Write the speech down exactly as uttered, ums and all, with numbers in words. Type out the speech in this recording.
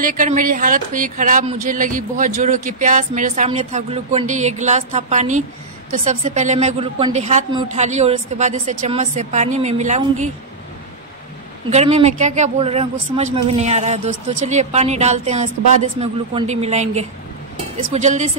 लेकर मेरी हालत हुई ख़राब, मुझे लगी बहुत ज़ोरों की प्यास। मेरे सामने था ग्लूकोन डी, एक गिलास था पानी। तो सबसे पहले मैं ग्लूकोन डी हाथ में उठा ली और उसके बाद इसे चम्मच से पानी में मिलाऊंगी। गर्मी में क्या क्या बोल रहे हैं कुछ समझ में भी नहीं आ रहा है दोस्तों। चलिए पानी डालते हैं, उसके बाद इसमें ग्लूकोन डी मिलाएंगे। इसको जल्दी से।